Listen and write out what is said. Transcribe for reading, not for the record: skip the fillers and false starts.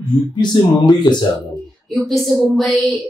UP से मुंबई कैसे आना हुआ? यूपी से मुंबई।